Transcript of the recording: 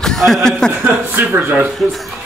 Superchargers.